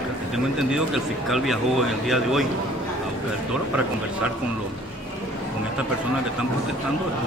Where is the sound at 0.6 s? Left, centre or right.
Centre.